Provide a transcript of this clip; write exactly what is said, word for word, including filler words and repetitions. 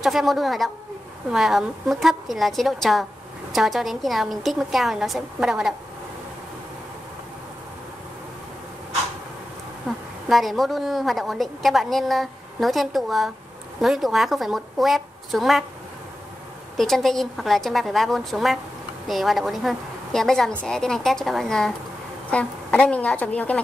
Cho phép module hoạt động. Và ở mức thấp thì là chế độ chờ, chờ cho đến khi nào mình kích mức cao thì nó sẽ bắt đầu hoạt động. Và để module hoạt động ổn định, các bạn nên nối thêm tụ nối thêm tụ hóa không phẩy một u ép xuống mát từ chân V in hoặc là chân ba phẩy ba vôn xuống mát để hoạt động ổn định hơn. Thì bây giờ mình sẽ tiến hành test cho các bạn xem. Ở đây mình đã chuẩn bị một cái mạch.